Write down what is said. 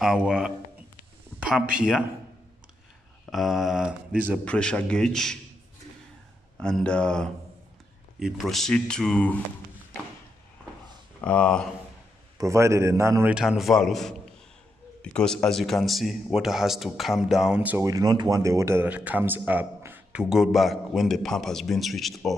Our pump here, this is a pressure gauge, and it proceeds to provided a non-return valve, because as you can see, water has to come down, so we do not want the water that comes up to go back when the pump has been switched off.